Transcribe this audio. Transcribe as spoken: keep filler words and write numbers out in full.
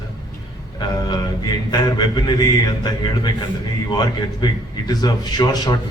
The entire ವೆಪನರಿ ಅಂತ ಹೇಳ್ಬೇಕಂದ್ರೆ ಈ war ಗೆದ್ಬೇಕು. It is a sure shot.